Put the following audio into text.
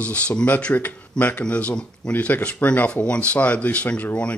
This is a symmetric mechanism. When you take a spring off of one side, these things are wanting